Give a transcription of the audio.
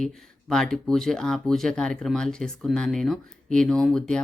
వాటి పూజ, ఆ పూజ కార్యక్రమాలు చేసుకున్నాను నేను. ఈ నోము.